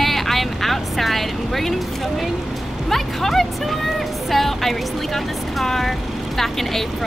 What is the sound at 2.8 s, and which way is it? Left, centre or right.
Music, centre.